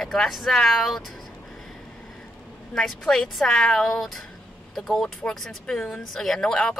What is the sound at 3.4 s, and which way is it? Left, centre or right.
Speech, centre.